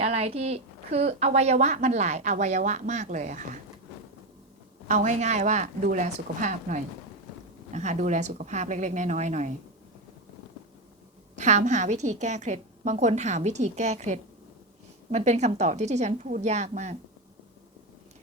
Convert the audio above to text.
อะไรที่คืออวัยวะมันหลายอวัยวะมากเลยอะค่ะ เอาง่ายๆว่าดูแลสุขภาพหน่อย นะคะ ดูแลสุขภาพเล็กๆน้อยๆหน่อย ถามหาวิธีแก้เคล็ด บางคนถามวิธีแก้เคล็ด มันเป็นคำตอบที่ที่ฉันพูดยากมาก